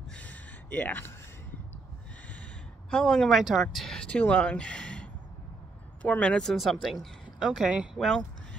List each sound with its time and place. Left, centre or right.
0.1 s a sound: centre
2.9 s speech: centre
8.0 s speech: centre